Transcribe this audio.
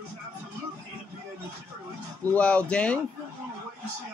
Luol Deng.